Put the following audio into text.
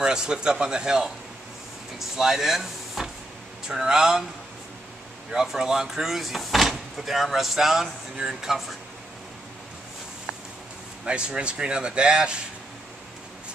Armrest lift up on the helm. You can slide in, turn around, you're out for a long cruise, you put the armrest down, and you're in comfort. Nice windscreen on the dash.